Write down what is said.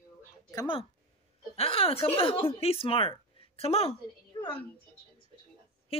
Come on. Come on. He's smart. Come on. Tensions between us. He